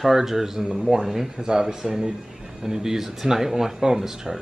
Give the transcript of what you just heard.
Chargers in the morning, because obviously I need to use it tonight while my phone is charging.